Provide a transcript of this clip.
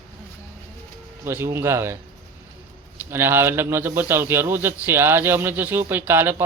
પછી ઊંઘ આવે. અને હવે લગ્ન જબર ચાલુ થયા, રોજ જ છે. આજે અમને જશું, પછી કાલે.